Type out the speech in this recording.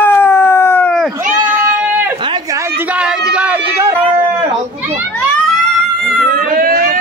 एक जगह, एक जगह, एक जगह।